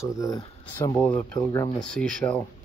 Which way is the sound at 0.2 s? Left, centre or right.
Centre.